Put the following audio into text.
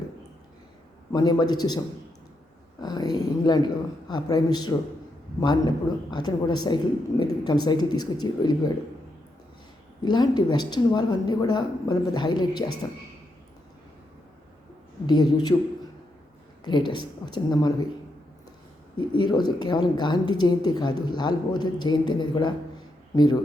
మన ఈ మధ్య చూసాం, ఇంగ్లాండ్లో ఆ ప్రైమ్ మినిస్టర్ మారినప్పుడు అతను కూడా సైకిల్ మీద తన సైకిల్ తీసుకొచ్చి వెళ్ళిపోయాడు. ఇలాంటి వెస్ట్రన్ వాళ్ళు అన్నీ కూడా మనం పెద్ద హైలైట్ చేస్తాం. Dear YouTube creators, ఒక చిన్న మనవి. ఈరోజు కేవలం గాంధీ జయంతి కాదు, లాల్ బహదూర్ జయంతి అనేది కూడా మీరు.